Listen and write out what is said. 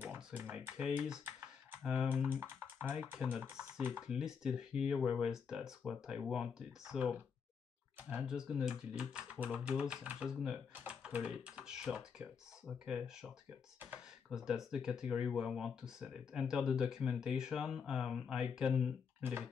Want. So in my case, I cannot see it listed here, whereas that's what I wanted. So I'm just gonna delete all of those. I'm just gonna call it shortcuts. Okay, shortcuts, because that's the category where I want to send it. Enter the documentation. I can leave it.